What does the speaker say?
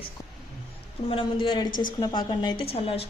ఇప్పుడు మనం ముందుగా రెడీ చేసుకున్న పాకాన్ని అయితే చల్లార్చుకోవాలి.